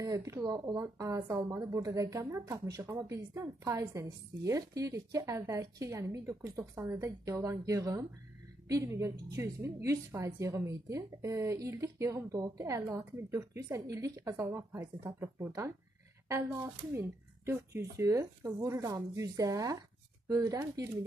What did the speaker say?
Bir olan azalmanı burada rəqəmlə tapmışıq, amma bizdən faizlə istəyir. Deyirik ki, əvvəlki, yəni 1990-da olan yığım 1 milyon 200 min 100% yığım idi. İllik yığım da oldu 56.400, yəni illik azalma faizini tapırıq buradan. 56.400-ü vururam 100-ə, bölürəm 1 milyon.